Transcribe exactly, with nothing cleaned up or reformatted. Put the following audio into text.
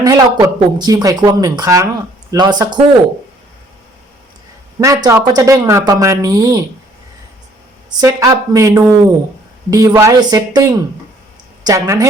ให้เรากดปุ่มคีมไขควงหนึ่งครั้ง รอสักครู่ หน้าจอก็จะเด้งมาประมาณนี้ Set up เมนู Device Setting จากนั้นให้